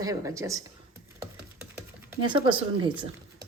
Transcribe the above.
हे बघा, जस्ट मी असं पसरून घ्यायचं.